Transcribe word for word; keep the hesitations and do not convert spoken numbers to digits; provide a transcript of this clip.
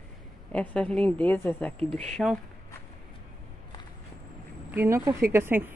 Essas lindezas aqui do chão, que nunca fica sem